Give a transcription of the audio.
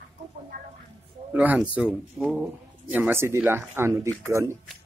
Aku punya Lohansung. Lohansung. Oh, yang masih di anu di ground.